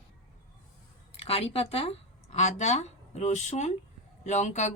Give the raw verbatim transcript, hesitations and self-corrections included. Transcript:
কারি পাতা, আদা, রসুন, লঙ্কা।